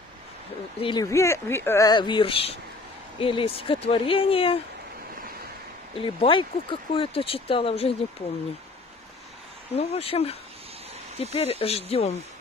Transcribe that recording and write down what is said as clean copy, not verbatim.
Или вирш, или стихотворение, или байку какую-то читала, уже не помню. Ну, в общем, теперь ждем.